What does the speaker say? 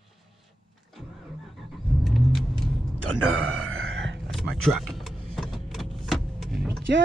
Thunder. That's my truck. Yeah.